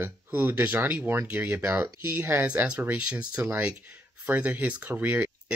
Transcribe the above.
who Dejani warned Gary about. He has aspirations to like further his career.